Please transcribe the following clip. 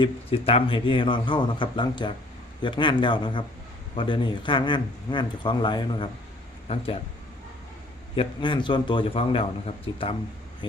สิตามให้พี่น้องเฮานะครับ หลังจากเฮ็ดงานแล้วนะครับเพราะเดี๋ยวนี้ค่างานงานเจ้าของหลายนะครับ หลังจาก เฮ็ดงานส่วนตัวเจ้าของแล้วนะครับสิตามให้